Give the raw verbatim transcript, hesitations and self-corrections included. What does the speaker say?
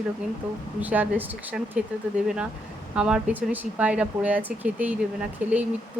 কিন্তু বিশাল রেস্ট্রিকশান, খেতে তো দেবে না। আমার পেছনে সিপাহিরা পড়ে আছে, খেতেই দেবে না, খেলেই মৃত্যু।